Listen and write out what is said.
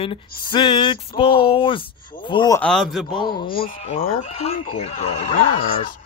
6 balls. 4 of the balls are purple. The rest.